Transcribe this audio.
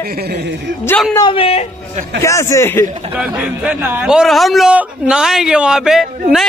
जमुना में कैसे, और हम लोग नहाएंगे वहाँ पे। नहीं।